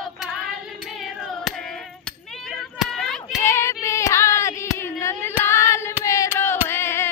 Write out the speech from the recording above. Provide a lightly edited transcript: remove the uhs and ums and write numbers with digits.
गोपाल मेरो है, मेरो के बिहारी नंदलाल मेरो है।